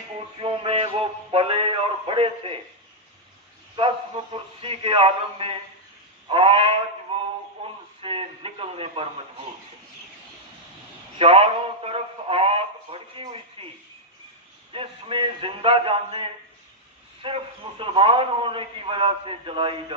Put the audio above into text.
कूचों में वो पले और बड़े थे। कसमपुर्सी के आलम में आज वो उनसे निकलने पर मजबूर थे। चारों तरफ आग भड़की हुई थी, जिसमें जिंदा जानें सिर्फ मुसलमान होने की वजह से जलाई जा।